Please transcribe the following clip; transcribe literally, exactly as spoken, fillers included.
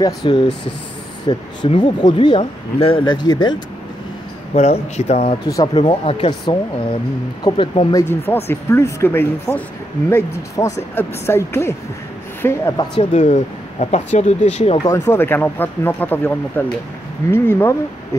Ce, ce, ce, ce nouveau produit, hein, la, la Vie est Belt, voilà, qui est un, tout simplement un caleçon euh, complètement made in France et plus que made in France, made in France et upcyclé, fait à partir de, à partir de déchets. Encore une fois, avec un empreinte, une empreinte environnementale minimum. Et